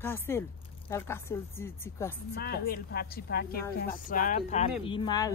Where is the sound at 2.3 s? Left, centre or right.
Left.